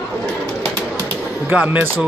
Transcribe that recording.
We got missiles.